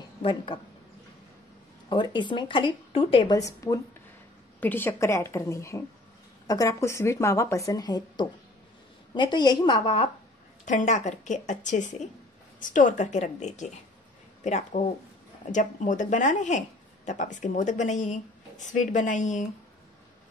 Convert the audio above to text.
1 cup. और इसमें खाली 2 टेबलस्पून पिठी शक्कर ऐड करनी है, अगर आपको स्वीट मावा पसंद है तो, नहीं तो यही मावा आप ठंडा करके अच्छे से स्टोर करके रख दीजिए। फिर आपको जब मोदक बनाने हैं तब आप इसके मोदक बनाइए, स्वीट बनाइए।